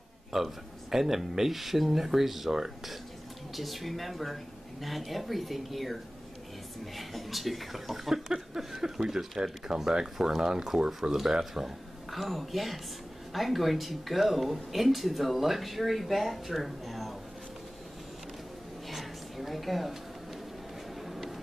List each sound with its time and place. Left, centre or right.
0.3 s speech: centre
3.5 s speech: centre
7.0 s speech: centre
12.1 s speech: centre
18.9 s a sound: centre